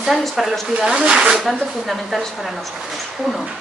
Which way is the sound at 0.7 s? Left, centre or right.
Right.